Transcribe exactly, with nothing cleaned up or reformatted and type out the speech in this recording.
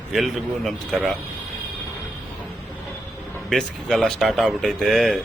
ಎಲ್ರಿಗೂ ನಮಸ್ಕಾರ. ಬೇಸಿಗೆ ಕಾಲ ಸ್ಟಾರ್ಟ್ ಆಗ್ಬಿಟ್ಟೈತೆ.